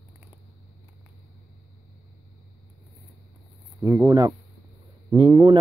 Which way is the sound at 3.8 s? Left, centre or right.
Centre.